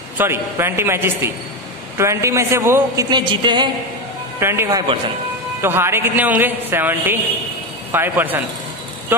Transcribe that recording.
Sorry 20 matches थी, 20 में से वो कितने जीते हैं? 25%। तो हारे कितने होंगे? 75%। तो।